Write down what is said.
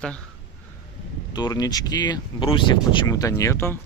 Турнички, брусьев почему-то нету.